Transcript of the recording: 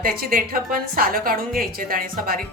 त्याची देठं पण सालं काढून घ्यायचेत आणि असं बारीक.